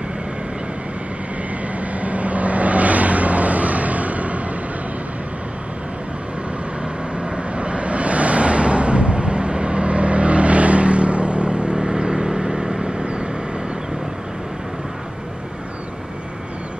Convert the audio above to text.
(no speech)